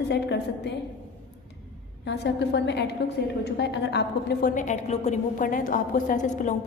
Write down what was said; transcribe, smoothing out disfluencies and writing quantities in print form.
Set कर सकते हैं। यहाँ से आपके फ़ोन में add clock set हो चुका है। अगर आपको अपने फ़ोन में एड क्लॉक को रिमूव करना है तो आपको इस तरह से इस पर लॉन्ग।